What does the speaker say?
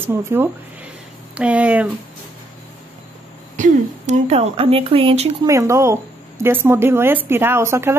Viu? Então, a minha cliente encomendou desse modelo espiral, só que ela